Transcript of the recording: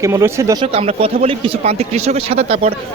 কেমন রয়েছে। দর্শক, আমরা কথা বলি কিছু প্রান্তিক কৃষকের সাথে, তারপর।